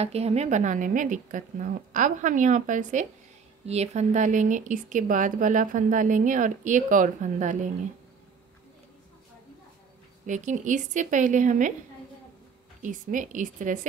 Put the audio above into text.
ताकि हमें बनाने में दिक्कत ना हो। अब हम यहाँ पर से ये फंदा लेंगे, इसके बाद वाला फंदा लेंगे और एक और फंदा लेंगे, लेकिन इससे पहले हमें इसमें इस तरह से।